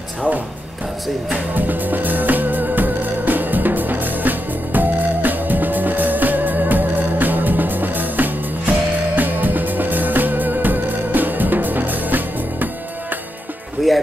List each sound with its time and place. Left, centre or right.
1.5 s music: right
13.9 s speech: centre